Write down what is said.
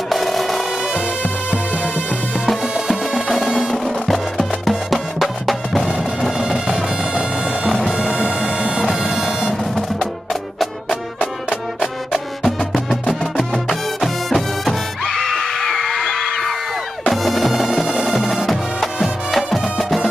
(no speech)